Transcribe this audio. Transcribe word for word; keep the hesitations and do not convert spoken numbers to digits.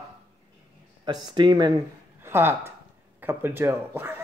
A steaming hot cup of joe.